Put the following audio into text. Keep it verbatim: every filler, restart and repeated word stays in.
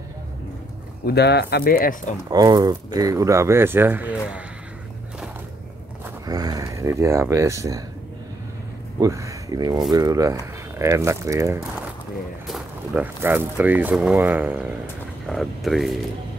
Udah A B S Om. Oh, oke, udah A B S ya. Iya. Nah, ini dia A B S-nya. Wih, ini mobil udah enak nih ya. Iya. Udah country semua, country.